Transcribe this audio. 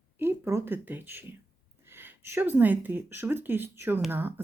і проти течії. Щоб знайти швидкість човна.